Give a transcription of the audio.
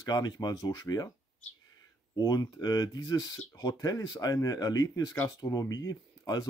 Gar nicht mal so schwer. Und dieses Hotel ist eine Erlebnisgastronomie, also.